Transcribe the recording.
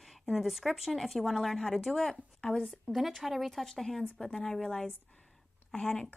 in the description if you want to learn how to do it. I was gonna try to retouch the hands, but then I realized I hadn't